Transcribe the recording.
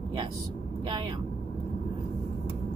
Yes. Yeah, I am.